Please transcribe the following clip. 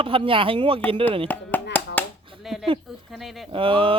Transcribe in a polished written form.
ทันยาให้ง่วกินด้วยเหรอนี่ สมน้ำหน้าเขา มันเละๆอึดคะแนนเลย เอ